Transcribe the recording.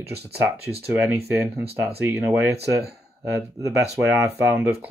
It just attaches to anything and starts eating away at it. The best way I've found of